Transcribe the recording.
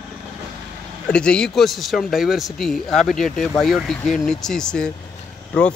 It is ecosystem diversity, habitat, biotic niches, trophic.